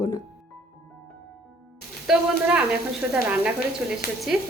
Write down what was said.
না। তো বন্ধুরা, আমি এখন সোজা রান্না করে চলে এসেছি।